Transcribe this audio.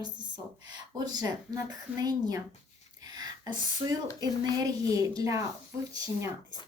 Просто сок. Отже, натхнення, сил, енергії для вивчення.